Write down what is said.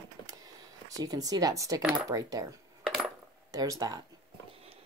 So you can see that sticking up right there. There's that.